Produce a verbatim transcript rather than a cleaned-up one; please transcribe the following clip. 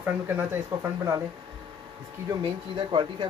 Front करना चाहे इसको फ्रंट बना लें। इसकी जो मेन चीज़ है क्वालिटी।